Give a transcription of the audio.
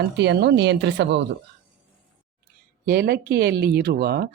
ವಾಂತಿಯನ್ನು ನಿಯಂತ್ರಿಸಬಹುದು. ಏಲಕ್ಕಿಯಲ್ಲಿ ಇರುವ.